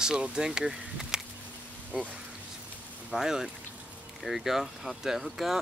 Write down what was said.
This little dinker. Oh, violent. Here we go. Pop that hook out.